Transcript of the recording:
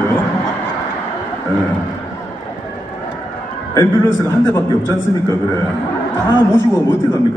예. 앰뷸런스가 한 대밖에 없지 않습니까? 그래. 다 모시고 가면 어떻게 갑니까?